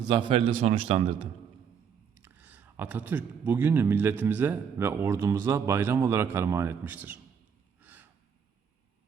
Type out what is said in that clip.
Zaferle sonuçlandırdı. Atatürk bugünü milletimize ve ordumuza bayram olarak armağan etmiştir.